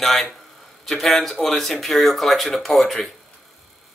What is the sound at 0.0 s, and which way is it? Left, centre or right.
A man's voice, centre.